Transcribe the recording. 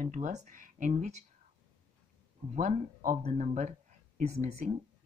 To us in which one of the number is missing.